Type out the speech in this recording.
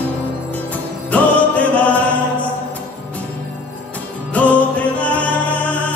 No te vayas, no te vayas.